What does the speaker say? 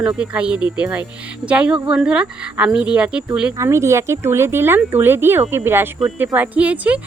ওকে খাইয়ে দিতে হয়। যাই হোক বন্ধুরা, আমি রিয়াকে তুলে দিলাম, তুলে দিয়ে ওকে ব্রাশ করতে পাঠিয়েছি।